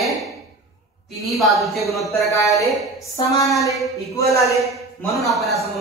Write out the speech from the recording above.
तिन्ही बाजूचे गुणोत्तर काय आले? समान आले, इक्वल आले. म्हणून आपण असं म्हणू.